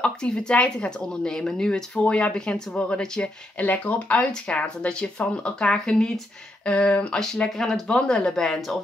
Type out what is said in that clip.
Activiteiten gaat ondernemen. Nu het voorjaar begint te worden, dat je er lekker op uitgaat. En dat je van elkaar geniet als je lekker aan het wandelen bent. Of